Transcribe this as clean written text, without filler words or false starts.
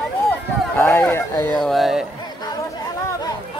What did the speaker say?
Ayo, ayo wae.